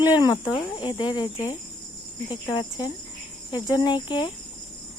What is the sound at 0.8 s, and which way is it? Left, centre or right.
Speech, left.